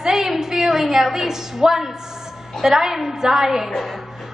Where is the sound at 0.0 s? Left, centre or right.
Centre.